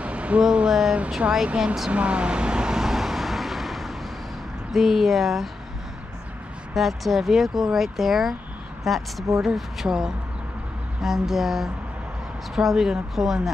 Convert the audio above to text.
We'll try again tomorrow. That vehicle right there, that's the Border Patrol, and it's probably going to pull in that.